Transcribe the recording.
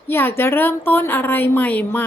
อยากจะเริ่มต้นอะไรใหม่